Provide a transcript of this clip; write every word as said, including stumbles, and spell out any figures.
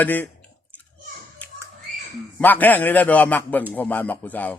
นี่ มักแห้งนี่ได้แปลว่ามักเบิ่งความหมายมักผู้สาว.